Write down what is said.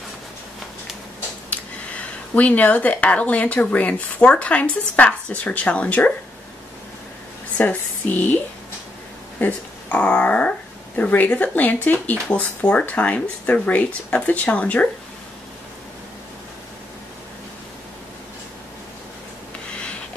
We know that Atalanta ran 4 times as fast as her challenger. So C is R, the rate of Atlanta equals 4 times the rate of the challenger.